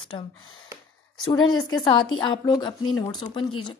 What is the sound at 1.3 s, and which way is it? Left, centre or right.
A woman's voice, centre.